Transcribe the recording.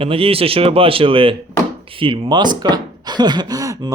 Я надіюся, що ви бачили фільм "Маска".